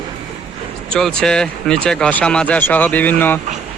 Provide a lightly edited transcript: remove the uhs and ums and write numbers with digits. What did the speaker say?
চলছে, নিচে ঘষা মাজা সহ বিভিন্ন।